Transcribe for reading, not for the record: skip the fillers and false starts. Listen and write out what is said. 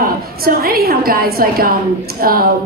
So anyhow, guys, like.